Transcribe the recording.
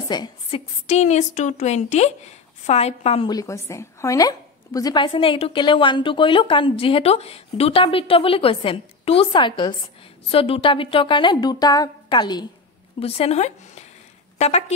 16 is to 25 পাম বুলি কৈছে, হয়নে? বুজি পাইছেনে এইটো কেলে 1 2 কৰিলো? কাৰণ যিহেতু দুটা বৃত্ত বুলি কৈছে, টু চাৰ্কলছ, চ' দুটা বৃত্তৰ কাৰণে দুটা কালি, বুজিছে নহয়? তাৰপৰা কি?